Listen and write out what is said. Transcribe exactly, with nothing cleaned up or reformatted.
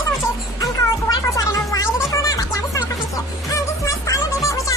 Which is um, called Waffle. I don't know why did they call that, but yeah, this is from the cute. Um, this is my stylo favorite, which